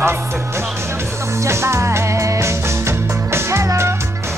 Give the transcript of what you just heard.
ទុកចិត្តដែរ Hello.